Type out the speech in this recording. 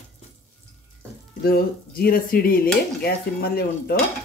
ಇದು ಜೀರ ಸಿಡೀಲಿ, ಗ್ಯಾಸ್ ಸಿಮ್ಮಲ್ಲೇ ಉಂಟು.